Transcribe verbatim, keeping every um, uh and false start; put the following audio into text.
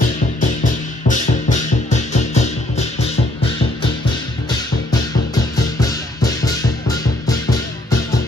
(no speech)